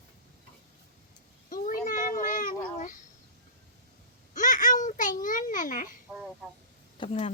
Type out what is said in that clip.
อุ้ยนานมากเลย มาเอาแต่เงินน่ะนะ เออค่ะ ทำงาน